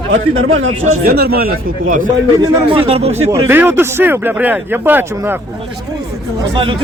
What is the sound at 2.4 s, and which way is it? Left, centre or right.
Speech, right.